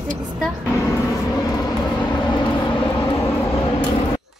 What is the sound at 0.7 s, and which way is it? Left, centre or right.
Vehicle, centre.